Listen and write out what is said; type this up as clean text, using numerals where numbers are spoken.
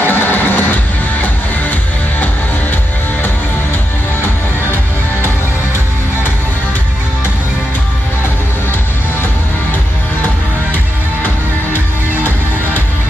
(no speech)